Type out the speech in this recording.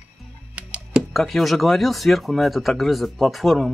Как я уже говорил, сверху на этот огрызок платформы